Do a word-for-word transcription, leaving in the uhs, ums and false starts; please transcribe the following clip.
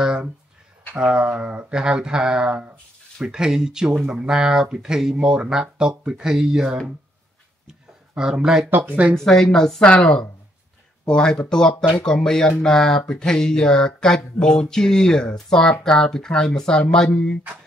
អឺគេហៅថាពិធីជូនដំណើរ ពិធីមរណៈទុក្ខ ពិធីរំលែកទុក្ខផ្សេងផ្សេងនៅសិលពោះ ហើយបន្ទាប់ទៅក៏មានពិធីកិច្ចបូជាសពកាលពីថ្ងៃម្សិលមិញ។